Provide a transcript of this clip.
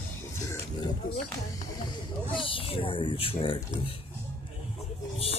Look at that, man. It's very attractive.